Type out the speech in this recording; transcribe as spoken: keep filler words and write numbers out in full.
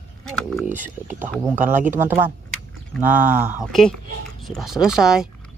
Wih, kita hubungkan lagi teman-teman. Nah, oke, sudah selesai.